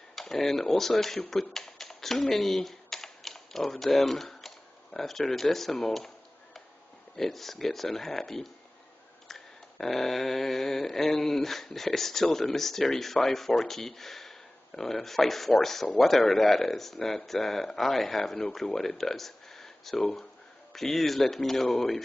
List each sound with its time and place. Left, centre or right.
0.1 s speech: centre
1.3 s typing: centre
4.0 s speech: centre
7.2 s a sound: centre
18.8 s speech: centre
20.7 s a sound: centre
21.7 s speech: centre